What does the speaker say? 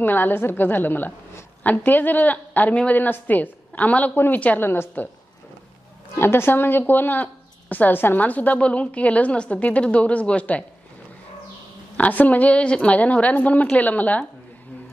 मिळाल्यासारखं झालं मला. आणि ते जर आर्मीमध्ये नसतेच, आम्हाला कोण विचारलं नसतं. आणि तसं म्हणजे कोण सन्मानसुद्धा बोलून केलंच नसतं, ती तरी दूरच गोष्ट आहे. असं म्हणजे माझ्या नवऱ्यानं पण म्हटलेलं मला.